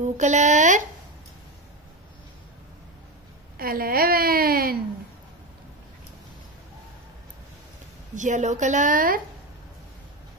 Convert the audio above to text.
Blue color 11. Yellow color.